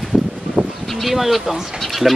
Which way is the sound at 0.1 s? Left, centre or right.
Right.